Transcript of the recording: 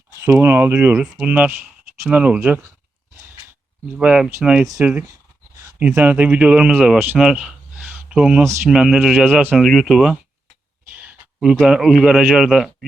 Soğunu aldırıyoruz. Bunlar çınar olacak. Biz bayağı bir çınar yetiştirdik. İnternette videolarımız da var. Çınar tohum nasıl çimlendirilir yazarsanız YouTube'a Uygar Acar da.